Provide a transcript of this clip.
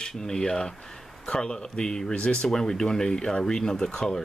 The color, the resistor when we're doing the reading of the color.